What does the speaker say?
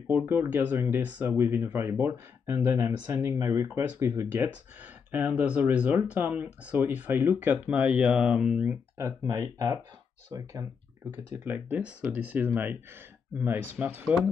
Allgo gathering this within a variable, and then I'm sending my request with a get. And as a result, so if I look at my app, so I can look at it like this. So this is my smartphone.